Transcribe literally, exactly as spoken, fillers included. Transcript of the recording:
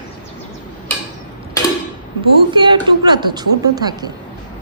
বুকের টুকরা তো ছোট থাকে।